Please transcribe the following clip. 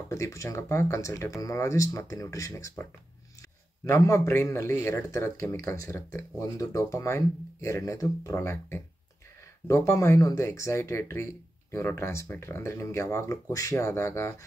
Doctor Deepu Changappa, consultant pulmonologist ಮತ್ತು nutrition expert. ನಮ್ಮ ಬ್ರೈನ್ನಲ್ಲಿ ಎರಡು ಥರದ ಕೆಮಿಕಲ್ಸ್ ಇರುತ್ತೆ. ಒಂದು ಡೋಪಮೈನ್, ಎರಡನೇದು ಪ್ರೊಲ್ಯಾಕ್ಟಿನ್. ಡೋಪಮೈನ್ ಒಂದು ಎಕ್ಸೈಟೇಟ್ರಿ ನ್ಯೂರೋ ಟ್ರಾನ್ಸ್ಮಿಟರ್. ಅಂದರೆ ನಿಮ್ಗೆ ಯಾವಾಗಲೂ ಖುಷಿ ಆದಾಗ,